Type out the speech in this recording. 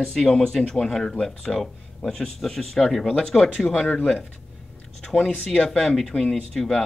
See almost inch 100 lift. So let's just start here. But let's go at 200 lift. It's 20 CFM between these two valves.